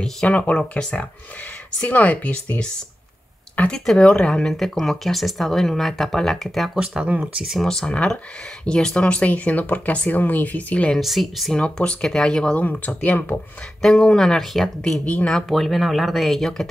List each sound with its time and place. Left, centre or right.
0.3 s speech: centre
3.7 s speech: centre
7.5 s speech: centre
11.0 s speech: centre
11.5 s speech: centre
13.7 s speech: centre